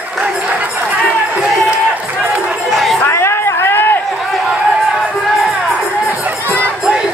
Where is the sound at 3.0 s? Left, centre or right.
Left.